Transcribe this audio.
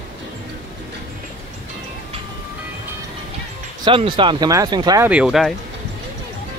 Sun's starting to come out, it's been cloudy all day.